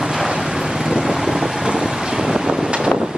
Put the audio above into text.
(no speech)